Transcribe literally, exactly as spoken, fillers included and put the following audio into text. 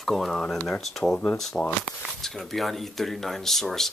Going on in there. It's twelve minutes long. It's going to be on E thirty-nine source.